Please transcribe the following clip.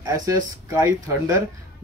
SS Sky Thunder.